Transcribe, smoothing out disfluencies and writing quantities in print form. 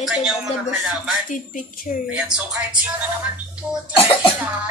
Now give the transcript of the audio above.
Kanyang mga halaman. Picture. Ayan, so kahit sino naman. Puti siya.